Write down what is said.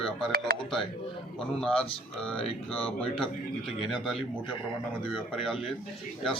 व्यापाऱ्याला होत आहे. म्हणून आज एक बैठक इथे घेण्यात आली. मोठ्या प्रमाणामध्ये व्यापारी आले आहेत. या.